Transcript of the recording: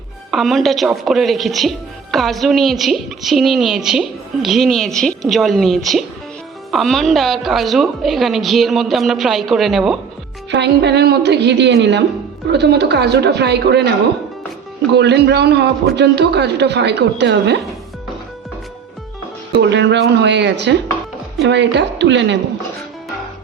আমন্ডটা chop করে রেখেছি, কাজু নিয়েছি, চিনি নিয়েছি, ঘি নিয়েছি, জল নিয়েছি। আমন্ড আর কাজু এখানে ঘিয়ের মধ্যে আমরা ফ্রাই করে নেব। ফ্রাইং প্যানের মধ্যে ঘি দিয়ে নিলাম। প্রথমত কাজুটা ফ্রাই করে নেব। গোল্ডেন ব্রাউন হওয়া পর্যন্ত কাজুটা ফ্রাই করতে হবে। গোল্ডেন ব্রাউন হয়ে গেছে, এবার এটা তুলে নেব।